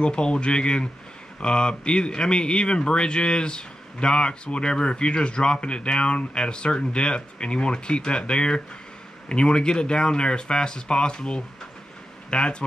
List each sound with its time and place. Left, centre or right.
0.0 s speech: left